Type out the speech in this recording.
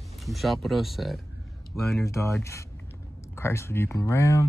Come shop with us at Landers Dodge, Chrysler Jeep and Ram.